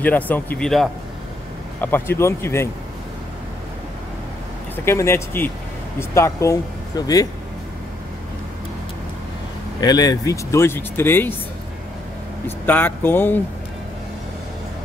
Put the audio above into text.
Geração que virá a partir do ano que vem. Essa caminhonete aqui está com, deixa eu ver, ela é 22, 23, está com